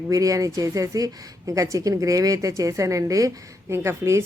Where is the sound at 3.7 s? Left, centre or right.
Right.